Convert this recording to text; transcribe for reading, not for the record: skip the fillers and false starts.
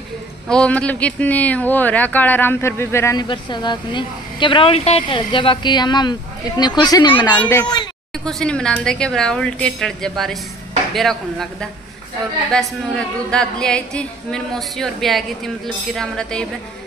वो मतलब कि इतनी वो हो रहा काला राम, फिर भी बेरा नहीं बरसेगा कि नहीं, के बेरा उल्टा टल जाए। बाकी हम इतनी खुशी नहीं मनाते, खुशी नहीं मनाते के बेरा उल्टे टल जाए बारिश, बेरा कोन लगता। और बस मैं उरे दूध दाध ले आई थी, मेरी मौसी और भी आ गई थी, मतलब कि राम रात।